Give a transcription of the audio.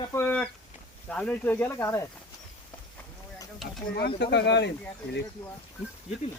पट. गेला का रे? माणसं का गाळे? येतील.